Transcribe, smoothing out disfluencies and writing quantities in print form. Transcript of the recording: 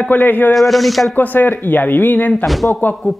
Colegio de Verónica Alcocer y adivinen, tampoco.